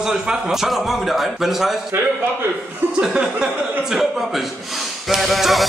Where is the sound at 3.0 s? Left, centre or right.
Centre.